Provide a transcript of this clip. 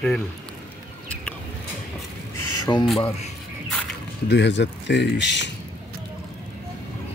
April সোমবার 2023।